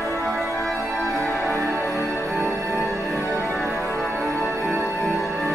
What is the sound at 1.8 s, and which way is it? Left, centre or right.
Music, left.